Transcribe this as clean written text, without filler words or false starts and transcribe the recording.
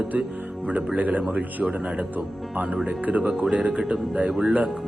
உம்முடைய பிள்ளைகளை மகிழ்ச்சியோடு நடத்தும். ஆண்டவருடைய கிருபை கூட இருக்கட்டும். தயவுள்ள.